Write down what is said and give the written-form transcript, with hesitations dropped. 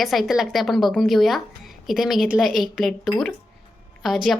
साहित्य लागते आपण बघून घेऊया. इथे मी घेतलं एक प्लेट तूर, जी.